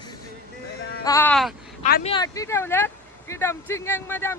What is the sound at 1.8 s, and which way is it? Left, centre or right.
Speech, left.